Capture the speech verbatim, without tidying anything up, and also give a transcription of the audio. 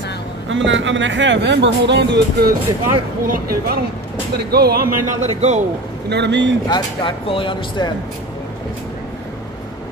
I'm gonna I'm gonna have Ember hold on to it because if I hold on, if I don't let it go, I might not let it go. You know what I mean? I, I fully understand.